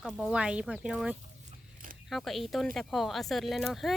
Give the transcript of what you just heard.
ก็บ่ไหวพ่อพี่น้องเอ้ย เฮาก็อีต้นแต่พอเอาเสิร์แล้วเนาะให